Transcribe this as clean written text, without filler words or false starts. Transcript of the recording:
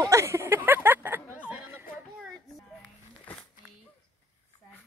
Go sit on the four boards. 9, 8, 7.